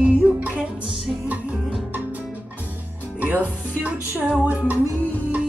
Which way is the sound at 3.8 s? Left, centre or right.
Right.